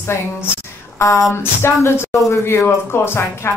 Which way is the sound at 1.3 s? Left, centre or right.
Left.